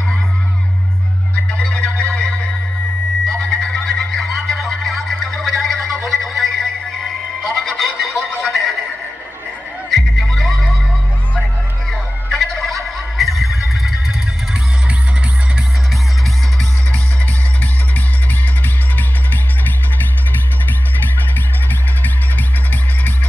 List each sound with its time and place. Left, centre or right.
1.3 s music: centre
9.8 s music: centre
11.9 s turkey: centre